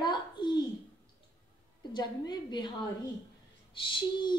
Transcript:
ई, पंजाबी में बिहारी। She.